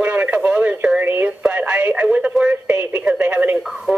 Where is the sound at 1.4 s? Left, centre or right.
Centre.